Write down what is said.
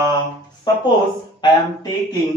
Suppose I am taking